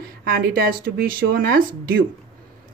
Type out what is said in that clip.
and it has to be shown as due.